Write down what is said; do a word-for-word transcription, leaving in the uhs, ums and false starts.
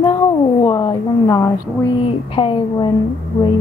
No, uh, you're not. We pay when we